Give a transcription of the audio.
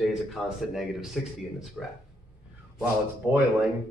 Stays a constant negative 60 in this graph. While it's boiling,